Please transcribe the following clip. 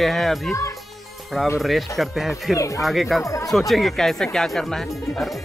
हैं अभी थोड़ा अब रेस्ट करते हैं, फिर आगे का सोचेंगे कैसे क्या करना है। और।